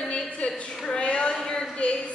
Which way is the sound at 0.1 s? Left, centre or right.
Left.